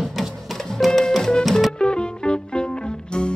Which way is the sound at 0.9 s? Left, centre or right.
Centre.